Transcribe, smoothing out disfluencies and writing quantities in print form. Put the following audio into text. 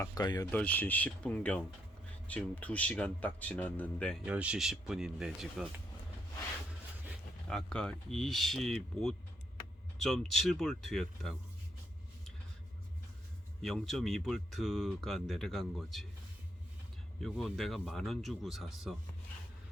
아까 8시 10분경, 지금 2시간 딱 지났는데 10시 10분인데 지금 아까 25.7V였다고. 0.2V가 내려간 거지. 요거 내가 10,000원 주고 샀어.